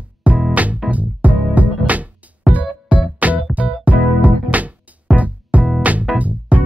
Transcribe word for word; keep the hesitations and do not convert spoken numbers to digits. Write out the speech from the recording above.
(no speech)